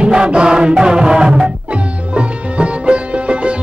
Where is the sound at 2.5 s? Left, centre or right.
Right.